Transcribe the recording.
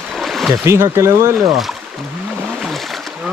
Que fija que le duele, va.